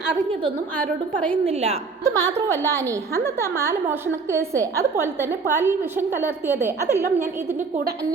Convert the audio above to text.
അറിഞ്ഞതൊന്നും ആരോടും പറയുന്നില്ല. അത് മാത്രമല്ല അനി, അന്നത്തെ ആ മാല മോഷണ കേസ്, അതുപോലെ തന്നെ പാലിൽ വിഷം കലർത്തിയത്, അതെല്ലാം ഞാൻ ഇതിന്റെ കൂടെ.